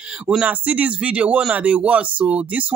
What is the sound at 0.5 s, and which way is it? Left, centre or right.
Speech, right.